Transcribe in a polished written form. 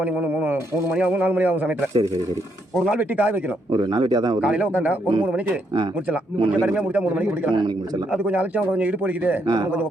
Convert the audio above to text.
மணி 3 மணி ஆகும், 4 மணி ஆகும் சமயத்தில். சரி சரி சரி. ஒரு நாள் வெட்டி காய வைக்கணும். ஒரு நாள் வெட்டியாக தான் ஒரு காலையில உட்காந்தா ஒரு 3 மணிக்கு முடிச்சிடலாம். 3 மணிக்கு. கடுமையாக முடிச்சா 3 மணிக்கு முடிக்கலாம். 3 மணிக்கு முடிச்சிடலாம். அது கொஞ்சம் அலட்சியம், கொஞ்சம் இடுப்பு வலிக்குது, கொஞ்சம்.